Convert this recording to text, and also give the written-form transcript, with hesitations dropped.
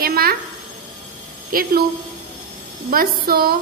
એમાં કેટલું? 200.